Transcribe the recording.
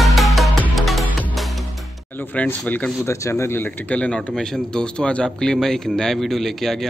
Hello friends, welcome to the channel electrical and automation. दोस्तों, आज आपके लिए मैं एक नया वीडियो लेके आ गया।